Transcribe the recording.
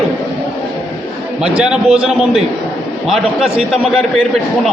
మధ్యాహ్న భోజనం ఉంది, మా డొక్కా సీతమ్మ గారి పేరు పెట్టుకున్నాం.